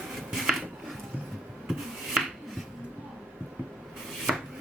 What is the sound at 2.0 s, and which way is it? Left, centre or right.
Finger snapping, centre.